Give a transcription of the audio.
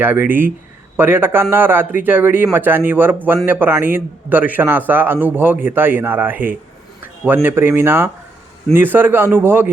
यावेळी पर्यटकांना रात्रीच्या वेळी मचानीवर वन्यप्राणी दर्शनाचा अनुभव घेता येणार आहे. वन्यप्रेमींना निसर्ग अनुभव.